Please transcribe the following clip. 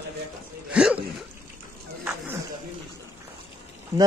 نه.